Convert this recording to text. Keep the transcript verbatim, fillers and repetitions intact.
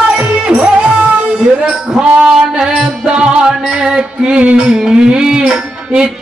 हो। खाने दाने की।